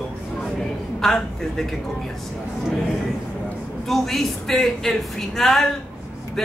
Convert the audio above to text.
Antes de que comience. Tú viste el final.